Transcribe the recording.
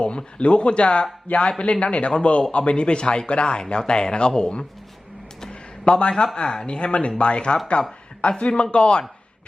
หรือว่าคุณจะย้ายไปเล่น Darkness Dragon World เอาใบนี้ไปใช้ก็ได้แล้วแต่นะครับผม ต่อไปครับ นี่ให้มาหนึ่งใบครับ กับอัศวินมังกร